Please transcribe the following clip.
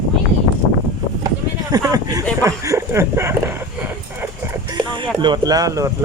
จะไม่ได้มาติดเลยปะ น้องอยาก หลุดแล้ว หลุด